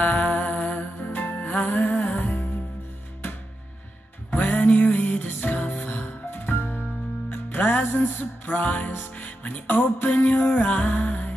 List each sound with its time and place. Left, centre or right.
0.0 s music: left
4.3 s music: left